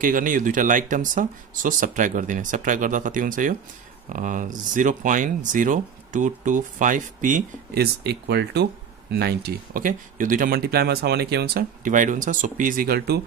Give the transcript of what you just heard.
के गर्ने? यो दुईटा लाइक टर्म छ, सो सब्ट्र्याक्ट गरिदिने। सब्ट्र्याक्ट गर्दा कति हुन्छ यो? 0.0225 P is equal to 90। Okay, यो दुईटा मल्टिप्लाईमा छ भने के हुन्छ? डिभाइड हुन्छ। So P is equal to